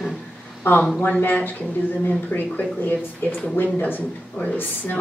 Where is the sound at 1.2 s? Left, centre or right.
Left.